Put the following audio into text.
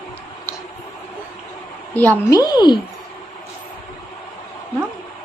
Yummy. No?